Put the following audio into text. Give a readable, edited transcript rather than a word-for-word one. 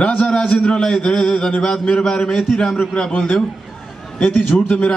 राजा राजेन्द्रलाई धेरै धेरै धन्यवाद, मेरो बारेमा यति राम्रो कुरा बोलिदेऊ, यति झुट त मेरो।